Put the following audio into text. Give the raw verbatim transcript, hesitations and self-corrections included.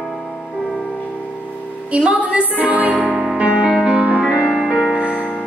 I modny strój.